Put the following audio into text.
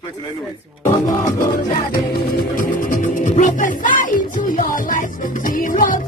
Anyway. Prophesy into your life from zero.